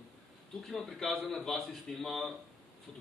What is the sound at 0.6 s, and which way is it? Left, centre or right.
A man's voice, centre.